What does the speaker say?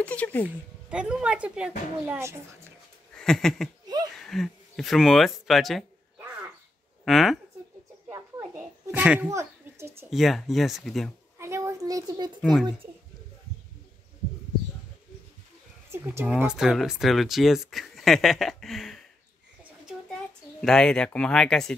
Uite ce pe Dar nu face pe acumulată. E frumos? Îți place? Da. A? Ce prea poate. Uite, are ochi, uite ce. Ia, ia să vedem. Are ochi, uite, Unde? Uite. Oh, strălucesc. Da, e de acum, hai ca să